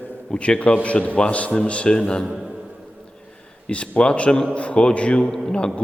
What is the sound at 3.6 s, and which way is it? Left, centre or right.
A man's voice, left.